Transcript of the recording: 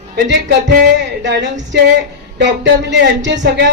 म्हणजे कथे डायनॉक्सचे डॉक्टर, म्हणजे यांचे सगळ्या.